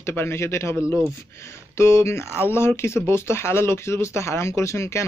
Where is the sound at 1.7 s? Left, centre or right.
Left.